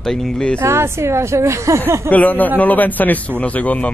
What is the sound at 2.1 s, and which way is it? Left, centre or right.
Speech, left.